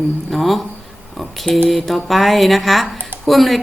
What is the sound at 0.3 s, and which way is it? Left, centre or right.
A woman's voice, centre.